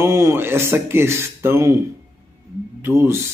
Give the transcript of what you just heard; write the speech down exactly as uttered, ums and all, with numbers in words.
Essa questão dos